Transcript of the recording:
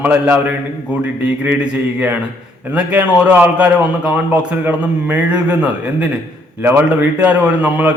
നമ്മളെല്ലാവരെയും കൂടി ഡീഗ്രേഡ് ചെയ്യുകയാണ് എന്നൊക്കെയാണ് ഓരോ ആൾക്കാർ വന്ന് കമന്റ് ബോക്സിൽ കിടന്ന് മെഴുകുന്നത്. എന്തിന്? ലവളുടെ വീട്ടുകാർ പോലും നമ്മളെ